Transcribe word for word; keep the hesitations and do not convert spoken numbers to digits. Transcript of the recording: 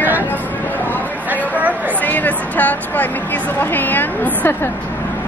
That's perfect. See, and it's attached by Mickey's little hands.